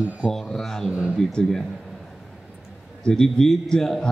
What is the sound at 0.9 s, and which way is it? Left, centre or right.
Speech, centre.